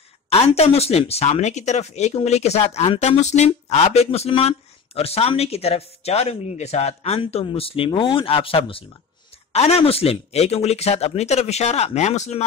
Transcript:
अंत मुस्लिम, सामने की तरफ एक उंगली के साथ अंत मुस्लिम, आप एक मुसलमान, और सामने की तरफ चार उंगलियों के साथ अंतुम मुस्लिमून, आप सब मुसलमान। अना मुस्लिम, एक उंगली के साथ अपनी तरफ इशारा, मैं मुसलमान।